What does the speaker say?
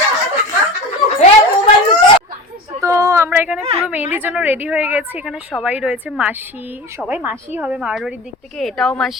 তো আমরা এখানে পুরো মেহেন্দির জন্য রেডি হয়ে গেছি। এখানে সবাই রয়েছে, মাসি, সবাই মাসি হবে মারোয়াড়ির দিক থেকে, এটাও মাসি।